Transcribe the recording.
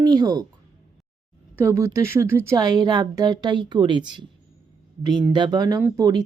হোক, তবু তো শুধু চায়ের আবদারটাই করেছি। বৃন্দাবনং।